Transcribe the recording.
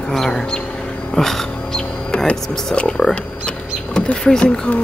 Car. Ugh, guys, I'm so over the freezing cold.